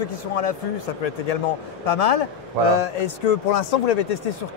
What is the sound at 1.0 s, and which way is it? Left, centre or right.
Speech, left.